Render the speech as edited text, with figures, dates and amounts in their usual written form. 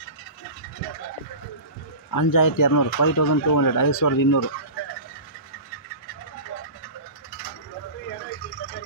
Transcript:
5200, 5200, 5200.